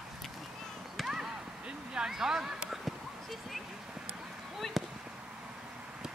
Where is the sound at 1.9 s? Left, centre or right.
Centre.